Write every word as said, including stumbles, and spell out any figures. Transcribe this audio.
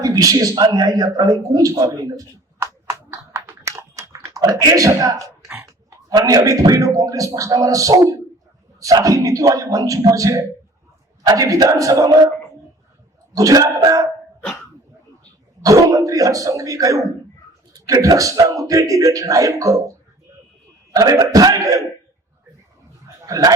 વિશેષ આ ન્યાય યાત્રાની કોઈ જ માંગણી નથી. અને એ છતાં માનનીય અમિતભાઈનો, કોંગ્રેસ પક્ષના મારા સૌ સાથી મિત્રો આજે મંચ ઉપર છે. આજે વિધાનસભામાં ગુજરાતના ગૃહમંત્રી હર્ષ સંઘવી કહ્યું કે ડ્રગ્સના મુદ્દે ડિબેટ લાઈવ કરો. અને બધાએ કહ્યું.